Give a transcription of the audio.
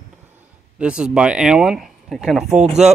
This is by Allen. It kind of folds up.